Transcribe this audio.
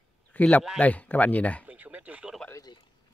Khi lọc đây các bạn nhìn này. Mình không biết YouTube nó gọi là cái gì.